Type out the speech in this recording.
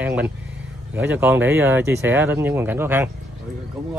An Bình gửi cho con để chia sẻ đến những hoàn cảnh khó khăn. Cũng.